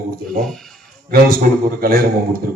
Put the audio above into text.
கொடுத்துருக்கோம். கேர்ள்ஸ் ஸ்கூலுக்கு ஒரு கலையரங்கம் கொடுத்துருக்கோம்.